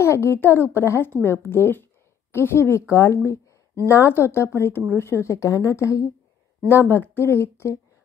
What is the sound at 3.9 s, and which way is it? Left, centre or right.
A woman's voice, left.